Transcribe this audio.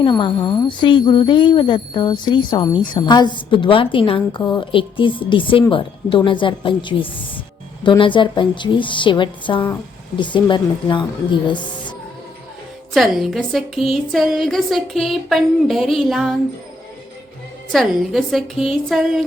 नमः. श्री गुरुदेव दत्त, श्री स्वामी समर्थ. आज बुधवार, दिनांक 31 डिसेंबर 2025. 2025 शेवटचा डिसेंबरमधला दिवस. चल ग सखी, चल ग सखी पंढरीला, चल ग सखी, चल.